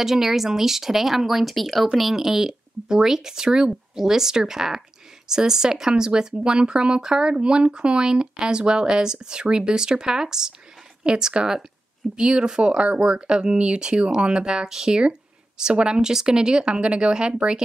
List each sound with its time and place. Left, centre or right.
0.0 s speech: centre